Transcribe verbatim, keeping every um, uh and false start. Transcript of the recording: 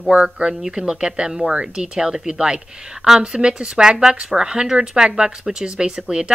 Work, and you can look at them more detailed if you'd like. Um, submit to Swagbucks for a hundred Swagbucks, which is basically a dollar.